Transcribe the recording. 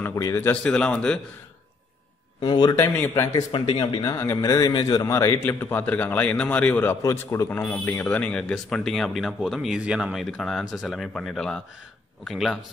பண்ணக்கூடியது. ஜஸ்ட் இதெல்லாம் வந்து ஒரு டைம் நீங்கள் ப்ராக்டிஸ் பண்ணிட்டீங்க அப்படின்னா அங்கே மிரர் இமேஜ் வருமா, ரைட் லெஃப்ட் பார்த்துருக்காங்களா, என்ன மாதிரி ஒரு அப்ரோச் கொடுக்கணும் அப்படிங்கிறத நீங்கள் கெஸ் பண்ணிட்டீங்க அப்படின்னா போதும், ஈஸியாக நம்ம இதுக்கான ஆன்சர்ஸ் எல்லாமே பண்ணிடலாம். ஓகேங்களா?